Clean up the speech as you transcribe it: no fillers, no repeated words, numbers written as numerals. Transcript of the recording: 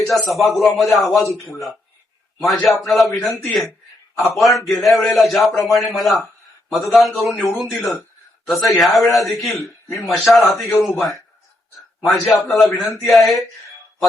सभागृहामध्ये आवाज उठवला. माझी आपल्याला विनंती आहे, आपण गेल्या वेळेला ज्याप्रमाणे मला मतदान करून निवडून दिलं, तसं ह्या वेळा देखील मी मशाल हाती घेऊन उभा आहे. माझी आपल्याला विनंती आहे.